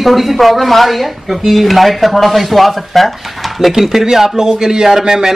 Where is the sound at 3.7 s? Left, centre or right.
Centre.